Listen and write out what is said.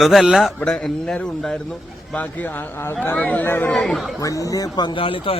വെറുതെ അല്ല, ഇവിടെ എല്ലാവരും ഉണ്ടായിരുന്നു. ബാക്കി ആൾക്കാരെല്ലാവരും വലിയ പങ്കാളിത്തം.